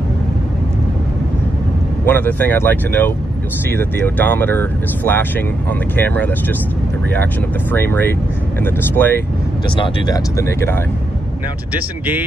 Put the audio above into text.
One other thing I'd like to note, you'll see that the odometer is flashing on the camera. That's just the reaction of the frame rate, and the display does not do that to the naked eye. Now to disengage.